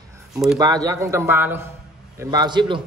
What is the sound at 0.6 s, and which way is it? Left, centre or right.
Speech, centre.